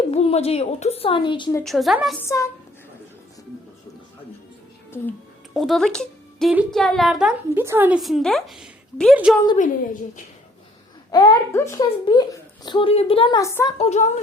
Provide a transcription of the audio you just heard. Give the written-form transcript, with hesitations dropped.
Bulmacayı 30 saniye içinde çözemezsen odadaki delik yerlerden bir tanesinde bir canlı belirecek. Eğer 3 kez bir soruyu bilemezsen o canlı.